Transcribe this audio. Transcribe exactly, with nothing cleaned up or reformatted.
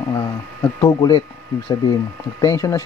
Uh, nagtug ulit, ibig sabihin, nag-tension na siya.